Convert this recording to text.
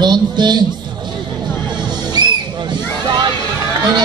Pronte?